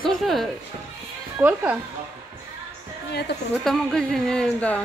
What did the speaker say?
Тоже сколько? Нет, это в этом магазине, да.